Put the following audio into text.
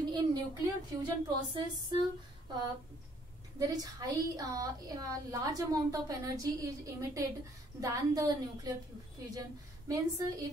In nuclear fusion process, there is high large amount of energy is emitted than the nuclear fission. Means if